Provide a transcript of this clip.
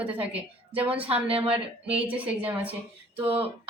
হতে থাকে। যেমন সামনে আমার এইচএস এক্সাম আছে, তো।